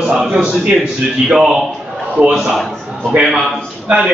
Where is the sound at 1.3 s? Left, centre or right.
Centre.